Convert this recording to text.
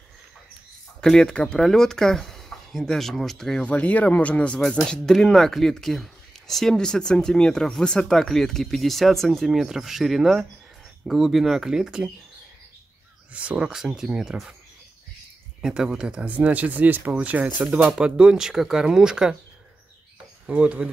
Клетка-пролетка. И даже, может, ее вольером можно назвать. Значит, длина клетки 70 сантиметров, высота клетки 50 сантиметров, ширина, глубина клетки 40 сантиметров. Это вот это. Значит, здесь получается два поддончика, кормушка. Вот.